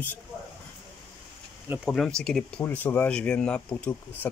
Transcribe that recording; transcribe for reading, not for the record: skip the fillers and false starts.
Le problème, c'est que les poules sauvages viennent là pour tout.